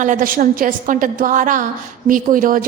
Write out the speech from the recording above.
దర్శనం చేసుకుంటే ద్వారా మీకు ఈరోజు.